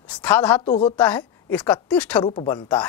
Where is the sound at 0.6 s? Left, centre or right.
Centre.